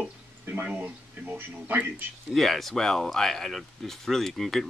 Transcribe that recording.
Up in my own emotional baggage. Yes, well, I don't, it's really you can get.